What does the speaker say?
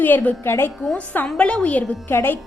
உயர்வு கிடைக்கும், சம்பள உயர்வு கிடைக்கும்.